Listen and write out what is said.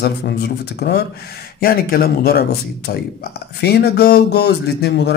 ظرف من ظروف التكرار، يعني كلام مضارع بسيط. طيب في هنا go، goes، الاثنين مضارع.